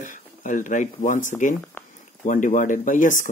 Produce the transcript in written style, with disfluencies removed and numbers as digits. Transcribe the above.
I'll write once again 1 divided by s.